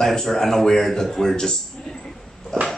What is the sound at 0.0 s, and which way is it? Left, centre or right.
A man's voice, centre.